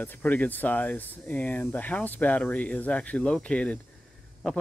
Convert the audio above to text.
It's a pretty good size, and the house battery is actually located up